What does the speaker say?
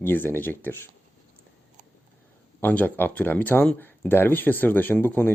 Gizlenecektir. Ancak Abdülhamit Han, Derviş ve Sırdaş'ın bu konu.